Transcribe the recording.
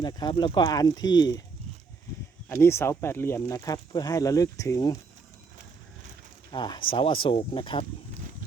นะครับ แล้วก็อันที่ อันนี้เสาแปดเหลี่ยมนะครับ เพื่อให้ระลึกถึง เสาอโศกนะครับ